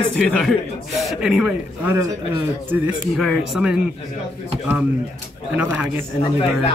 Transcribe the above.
Do though. Anyway, I do this. You go summon another Hagith, and then you go.